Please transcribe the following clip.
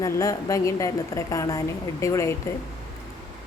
നല്ല ഭംഗിയുണ്ടായിരുന്നു അത്ര കാണാൻ, അടിപൊളിയായിട്ട്.